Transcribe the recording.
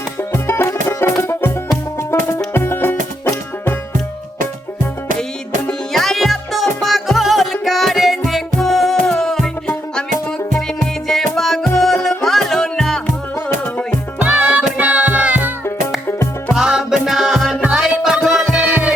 এই দুনিয়ায় এত পাগল কারে যে কই, আমি ফকির নিজে পাগল ভালো না হই। পাবনা, পাবনা নয় পাগলের।